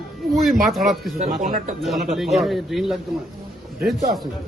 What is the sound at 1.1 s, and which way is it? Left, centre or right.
Speech, right.